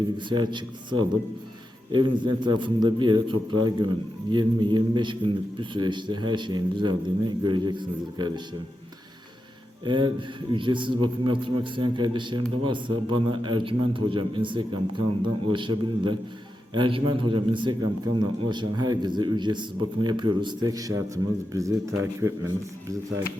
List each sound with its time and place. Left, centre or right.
0.2 s a man's voice: centre
9.8 s a man's voice: centre